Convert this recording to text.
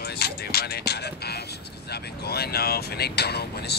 They running out of options, 'cause I've been going off and they don't know when to.